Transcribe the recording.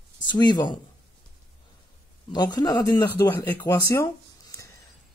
Suivant. Donc هنا غادي ناخذ واحد l'équation.